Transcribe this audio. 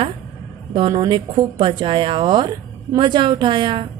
दोनों ने खूब बजाया और मजा उठाया।